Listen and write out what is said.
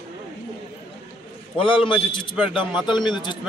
కులాల మధ్య చిచ్చు పెట్టడం, మతాల మీద చిచ్చు.